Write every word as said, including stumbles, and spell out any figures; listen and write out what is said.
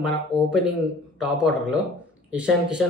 మన opening top ఆర్డర్లో ఇషాన్ కిషన్.